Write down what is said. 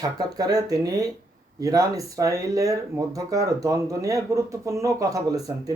সাক্ষাৎকারে তিনি ইরান ইসরায়েলের মধ্যকার দ্বন্দ্ব নিয়ে গুরুত্বপূর্ণ কথা বলেছেন।